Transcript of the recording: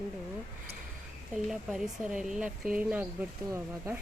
ಎಲ್ಲ ಪರಿಸರ ಎಲ್ಲ ಕ್ಲೀನ್ ಆಗಿಬಿಡ್ತು ಅವಾಗ.